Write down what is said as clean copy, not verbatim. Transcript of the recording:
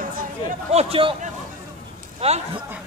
Occhio! Eh?